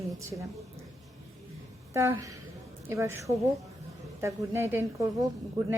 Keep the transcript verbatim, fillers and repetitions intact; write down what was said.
নিচ্ছিলাম। তা এবার শোবো, তা good night and করবো। Good night.